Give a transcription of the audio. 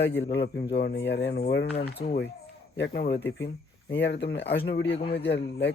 આવી ગઈ લલો ફિલ્મ જોવાની યાર, એનું વર્ણન શું હોય, એક નંબર હતી ફિલ્મ. યાર, તમને આજનો વિડીયો ગમે ત્યારે લાઈક.